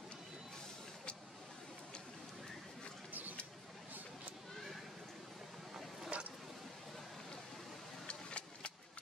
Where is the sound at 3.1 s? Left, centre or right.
Right.